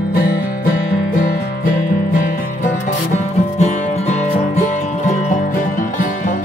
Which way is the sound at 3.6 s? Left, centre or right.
Left.